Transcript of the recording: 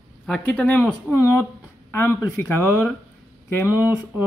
Aquí tenemos un amplificador que hemos